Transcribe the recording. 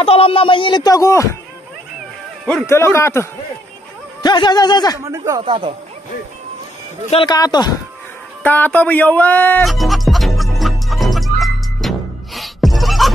Tato lomna ményiliktoku. Télo kato. Ja, ja, ja, ja, ja. Télo kato. Tato bí yowe.